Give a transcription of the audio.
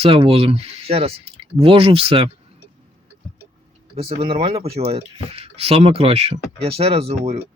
Все возим. Ще раз, Вожу все. Ви себе нормально почуваєте? Саме краще. Я ще раз говорю.